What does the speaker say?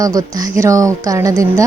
ಗೊತ್ತಾಗಿರೋ ಕಾರಣದಿಂದ.